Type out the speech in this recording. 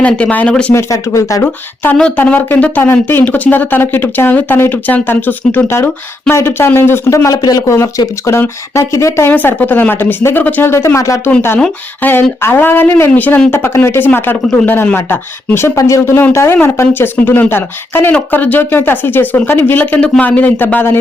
అంతే, మా ఆయన కూడా సిమెంట్ ఫ్యాక్టరీకి వెళ్తాడు. తను తన వర్క్ ఏంటో తను అంతే. ఇంటికి వచ్చిన తర్వాత తనకు యూట్యూబ్ ఛానల్, తన యూట్యూబ్ ఛానల్ తను చూసుకుంటూ ఉంటాడు. మా యూట్యూబ్ ఛానల్ మేము చూసుకుంటాం. మళ్ళీ పిల్లలకు హోంవర్క్ చేయించుకోవడం, నాకు ఇదే టైమే సరిపోతుంది అనమాట. మిషన్ దగ్గరకు వచ్చిన వాళ్ళతో అయితే మాట్లాడుతూ ఉంటాను. అలాగని నేను మిషన్ అంతా పక్కన పెట్టేసి మాట్లాడుకుంటూ ఉంటాను అనమాట. మిషన్ పని జరుగుతూనే ఉంటుంది, మన పని చేసుకుంటూనే ఉంటాను. కానీ నేను ఒక్కరు జోక్యం అయితే అసలు చేసుకోను. కానీ వీళ్ళకెందుకు మా మీద ఇంత బాధ.